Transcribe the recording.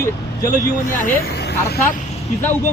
जलजीवनी आहे. अर्थात तिचा उगम.